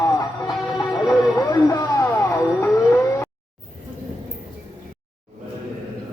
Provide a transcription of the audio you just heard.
Govinda.